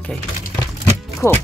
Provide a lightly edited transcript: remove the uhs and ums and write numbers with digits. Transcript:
Okay. Cool.